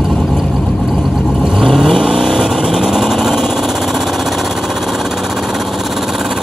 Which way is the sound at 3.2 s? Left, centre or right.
Centre.